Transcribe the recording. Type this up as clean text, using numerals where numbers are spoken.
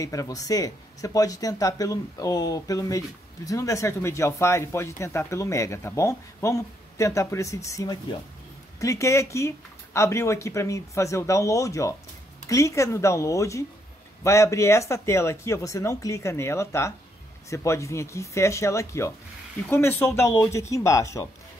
Para você, você pode tentar pelo, se não der certo o Mediafire, pode tentar pelo Mega, tá bom? Vamos tentar por esse de cima aqui, ó. Cliquei aqui, abriu aqui para mim fazer o download, ó. Clica no download, vai abrir esta tela aqui, ó. Você não clica nela, tá? Você pode vir aqui e fecha ela aqui, ó. E começou o download aqui embaixo, ó.